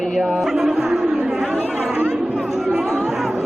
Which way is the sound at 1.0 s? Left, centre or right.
Centre.